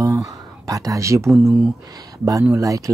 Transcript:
Pataje pou nou, ba nou like.